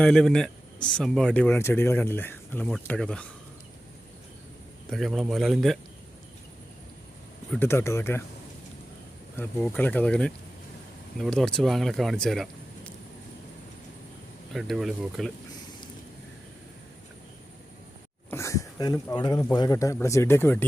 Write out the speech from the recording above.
അതിൽ പിന്നെ സംഭവം അടിപൊളിയാണ്. ചെടികളെ കണ്ടില്ലേ, നല്ല മുട്ടൊക്കെ. ഇതൊക്കെ നമ്മളെ മുതലാളിന്റെ വീട്ടിൽ തട്ടതൊക്കെ പൂക്കളൊക്കെ അതൊക്കെ ഇവിടുത്തെ കുറച്ച് ഭാഗങ്ങളൊക്കെ കാണിച്ചു തരാം. അടിപൊളി പൂക്കൾ. ഏതായാലും അവിടെ ഒന്ന് പോയേക്കട്ടെ. ഇവിടെ ചെടിയൊക്കെ വെട്ടി.